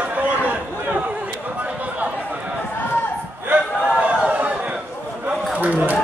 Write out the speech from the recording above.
Cool.